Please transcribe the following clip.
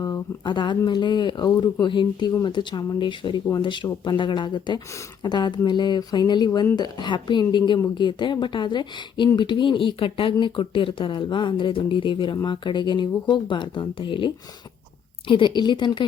ಅದಾದಮೇಲೆ ಅವ್ರಿಗೂ ಹೆಂಡತಿಗೂ ಮತ್ತು ಚಾಮುಂಡೇಶ್ವರಿಗೂ ಒಂದಷ್ಟು ಒಪ್ಪಂದಗಳಾಗುತ್ತೆ. ಅದಾದಮೇಲೆ ಫೈನಲಿ ಒಂದು ಹ್ಯಾಪಿ ಎಂಡಿಂಗ್ಗೆ ಮುಗಿಯುತ್ತೆ. ಬಟ್ ಆದರೆ ಇನ್ ಬಿಟ್ವೀನ್ ಈ ಕಟ್ಟಾಜ್ಞೆ ಕೊಟ್ಟಿರ್ತಾರಲ್ವ, ಅಂದರೆ ದುಂಡಿ ದೇವಿರಮ್ಮ ಕಡೆಗೆ ನೀವು ಹೋಗಬಾರ್ದು ಅಂತ ಹೇಳಿ. ಇದೆ ಇಲ್ಲಿ ತನಕ.